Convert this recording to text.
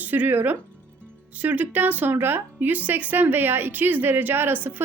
Sürüyorum. Sürdükten sonra 180 veya 200 derece arası.